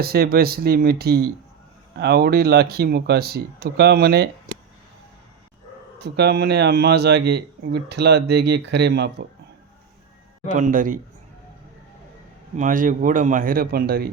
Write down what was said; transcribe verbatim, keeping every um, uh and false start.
से बैसली मिठी आवडी लाखी मुखासी. तुका म्हणे तुका म्हणे आम्हा जागे विठ्ठला देगे खरे माप. पंढरी माझे गोड माहेर पंढरी.